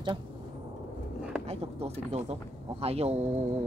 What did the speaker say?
ちゃん。はい、特等席どうぞ。おはよう。